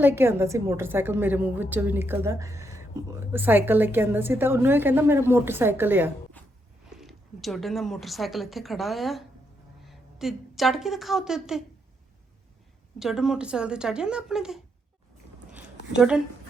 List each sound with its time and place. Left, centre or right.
0.0 s a woman's voice: centre
6.4 s a sound: centre
6.9 s a woman's voice: centre
13.0 s speech: centre